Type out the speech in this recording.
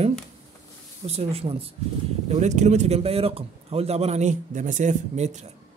بص يا باشمهندس، لو لقيت كيلومتر جنب اي رقم هقول ده عبارة عن إيه؟ ده مسافة متر.